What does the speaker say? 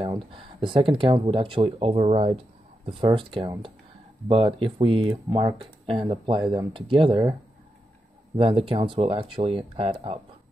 The second count would actually override the first count, but if we mark and apply them together, then the counts will actually add up.